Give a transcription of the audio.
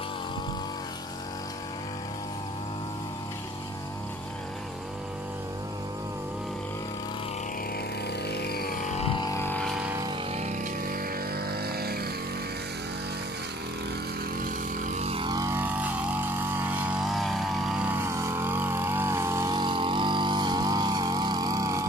(no speech)